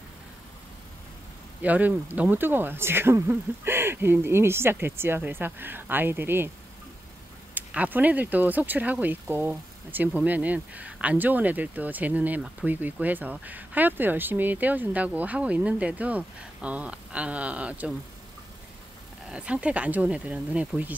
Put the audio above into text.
여름 너무 뜨거워요. 지금 이미 시작됐지요. 그래서 아이들이 아픈 애들도 속출하고 있고, 지금 보면은 안 좋은 애들도 제 눈에 막 보이고 있고 해서 하엽도 열심히 떼어준다고 하고 있는데도 좀 상태가 안 좋은 애들은 눈에 보이기.